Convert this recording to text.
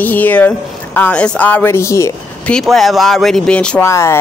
Here. It's already here. People have already been tried.